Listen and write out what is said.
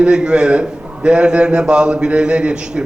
Güvenen, değerlerine bağlı bireyler yetiştirmek.